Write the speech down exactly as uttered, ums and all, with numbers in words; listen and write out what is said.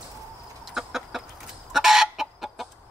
(no speech)